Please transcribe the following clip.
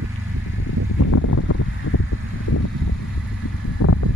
(no speech)